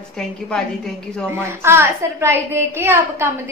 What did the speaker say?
Thank you بھاجی، thank you so much. آ سرپرائز دے کے آپ کم۔